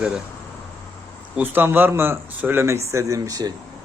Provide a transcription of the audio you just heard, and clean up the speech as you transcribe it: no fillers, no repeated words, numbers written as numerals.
Ustam, var mı söylemek istediğin bir şey?